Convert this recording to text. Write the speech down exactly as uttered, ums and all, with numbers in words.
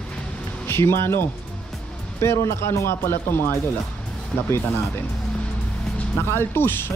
Shimano. Pero nakaano nga pala to mga idol ah. Lapitan natin. Naka-Altus.